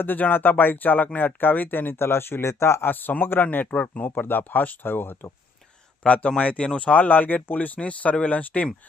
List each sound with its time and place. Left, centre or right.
0.0 s speech: left
2.8 s a man's voice: left
4.1 s speech: left
6.1 s a man's voice: left